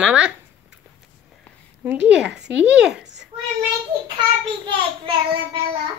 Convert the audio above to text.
Mama? Yes, yes. We're making cupcakes, Bella Bella.